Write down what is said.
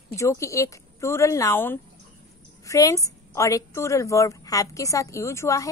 जो कि एक plural noun friends और एक plural verb have के साथ यूज हुआ है।